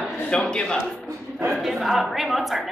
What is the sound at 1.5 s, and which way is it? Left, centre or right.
A woman's voice, centre.